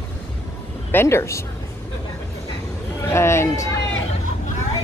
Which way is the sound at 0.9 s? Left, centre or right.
Left.